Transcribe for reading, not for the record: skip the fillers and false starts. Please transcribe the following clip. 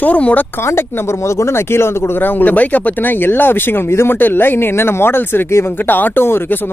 ஷோரூமோட contact number முத கொண்டு நான் கீழே வந்து கொடுக்குறேன். உங்களுக்கு பைக்கை பற்றின எல்லா விஷயங்களும், இது மட்டும் இல்லை, இன்னும் என்னென்ன மாடல்ஸ் இருக்குது, இவங்ககிட்ட ஆட்டோவும் இருக்குது. ஸோ.